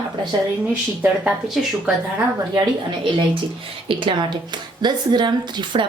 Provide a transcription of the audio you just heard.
આપણા શરીરને શીતળતા આપે છે સૂકા ધાણા, વરિયાળી અને એલાયચી. એટલા માટે 10 ગ્રામ ત્રિફળા.